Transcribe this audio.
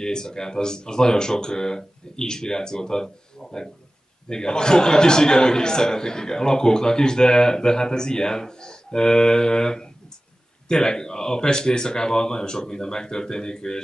Éjszakát, az nagyon sok inspirációt ad. Meg, igen. A lakóknak is, igen, ők is szeretik, igen. A lakóknak is, de hát ez ilyen. Tényleg a pesti éjszakában nagyon sok minden megtörténik, és